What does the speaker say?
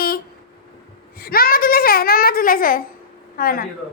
নাম্মা তুলেছে, নাম্মা তুলেছে, হবে না।